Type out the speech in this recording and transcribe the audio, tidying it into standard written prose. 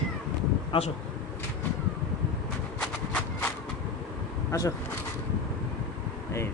আসো আসো। এই।